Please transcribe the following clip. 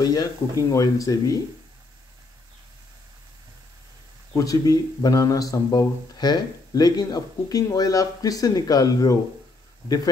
भैया cooking oil से भी कुछ भी बनाना संभव है, लेकिन अब कुकिंग ऑयल आप किससे निकाल रहे हो?